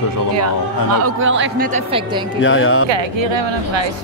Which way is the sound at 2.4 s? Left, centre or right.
Left.